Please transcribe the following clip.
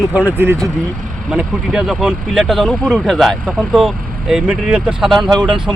ধরনের জিনিস যদি মানে খুঁটিটা যখন পিলারটা যখন উপরে উঠে যায় তখন তো এই মেটেরিয়াল তো সাধারণভাবে উঠানো।